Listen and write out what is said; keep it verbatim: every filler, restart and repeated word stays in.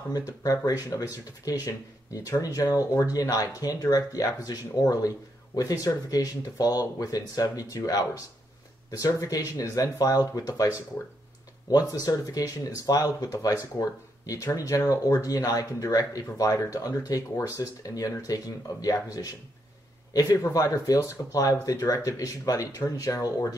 Permit the preparation of a certification, the Attorney General or D N I can direct the acquisition orally with a certification to follow within seventy-two hours. The certification is then filed with the FISA court. Once the certification is filed with the FISA court, the Attorney General or D N I can direct a provider to undertake or assist in the undertaking of the acquisition. If a provider fails to comply with a directive issued by the Attorney General or